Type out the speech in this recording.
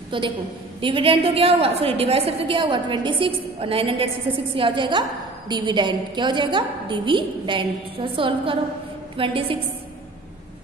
तो देखो डिविडेंड तो क्या हुआ, सॉरी डिवाइसर तो क्या हुआ 26 और 966 क्या हो जाएगा डिविडेंड, क्या हो जाएगा डिविडेंड। तो सॉल्व करो 26।